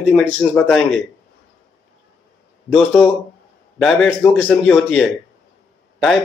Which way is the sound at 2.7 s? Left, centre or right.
Centre.